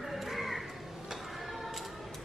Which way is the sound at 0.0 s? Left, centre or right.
Centre.